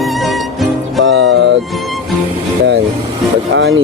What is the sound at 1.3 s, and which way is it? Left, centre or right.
Music, right.